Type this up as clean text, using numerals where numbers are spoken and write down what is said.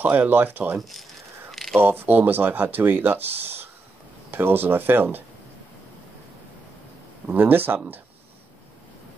Entire lifetime of ormers I've had to eat, that's pearls that I found. And then this happened.